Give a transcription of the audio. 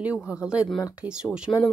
نخليوه غليظ، ما نقيسوش، ما.